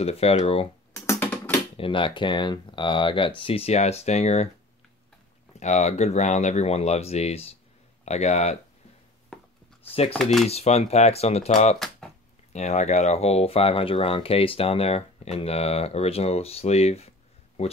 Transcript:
Of the Federal in that can. I got CCI Stinger. Good round. Everyone loves these. I got 6 of these fun packs on the top, and I got a whole 500 round case down there in the original sleeve, which